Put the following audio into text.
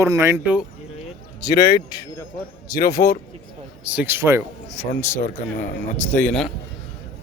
92080465. Friends, ఎవరికైనా నచ్చితే.